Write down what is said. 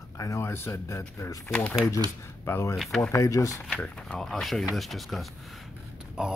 I know I said that there's 4 pages. By the way, 4 pages. Here, I'll show you this just because.